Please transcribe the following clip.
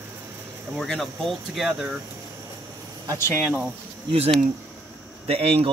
And we're gonna bolt together a channel using the angle.